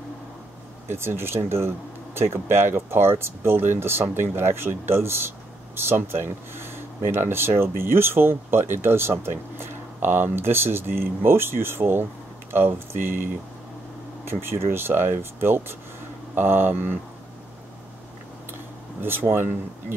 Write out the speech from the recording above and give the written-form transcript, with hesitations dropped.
It's interesting to take a bag of parts, build it into something that actually does something. May not necessarily be useful, but it does something. This is the most useful of the computers I've built. This one,